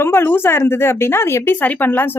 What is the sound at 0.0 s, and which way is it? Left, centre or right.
Speech, left.